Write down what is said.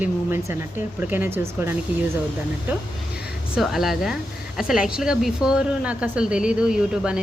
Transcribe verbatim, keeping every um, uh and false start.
Moments అన్నట్టు, ఎప్పటికైనా చూసుకోవడానికి యూజ్ అవుద్ది అన్నట్టు. సో అలాగా అసలు యాక్చువల్గా బిఫోర్ నాకు అసలు తెలీదు యూట్యూబ్ అనేది.